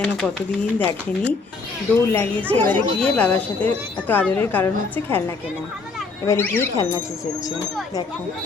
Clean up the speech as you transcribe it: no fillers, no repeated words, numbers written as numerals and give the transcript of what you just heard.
যেন কতদিন দেখেনি, দৌড় লাগিয়েছে। এবারে গিয়ে বাবার সাথে এত আদরের কারণ হচ্ছে খেলনা কেনা। এবারে গিয়ে খেলনা চুজ হচ্ছে, দেখো।